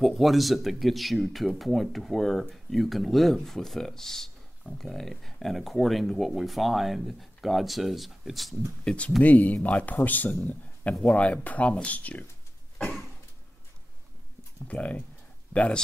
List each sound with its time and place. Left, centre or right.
0.0 s speech: centre
8.8 s speech: left
14.7 s speech: left